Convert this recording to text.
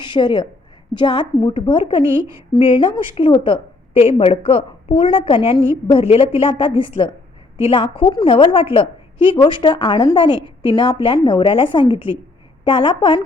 आश्चर्य! ज्यात मुठभर कणी मिळणं मुश्किल होतं, ते मडकं पूर्ण कण्यांनी भरलेलं तिला आता दिसलं. तिला खूप नवल वाटलं. ही गोष्ट आनंदाने तिनं आपल्या नवऱ्याला सांगितली. त्याला पण.